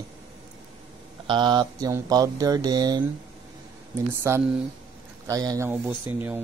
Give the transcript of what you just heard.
At yung powder din, minsan kaya niyang ubusin yung